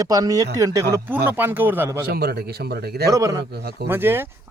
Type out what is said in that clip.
पान मी एक ठिकाणी टेकवलं, पूर्ण पान कव्हर झालं बघा. 100%, 100%. बरोबर ना? हा, cover. म्हणजे.